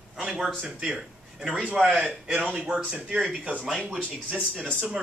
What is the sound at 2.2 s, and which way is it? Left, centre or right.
Speech, centre.